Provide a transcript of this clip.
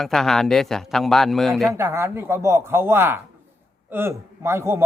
ทางทหารเด้สะทางบ้านเมืองเด้ ทางทหารนี่ก็บอกเขาว่า หมายความ